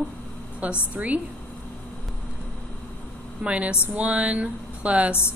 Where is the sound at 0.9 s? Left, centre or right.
Right.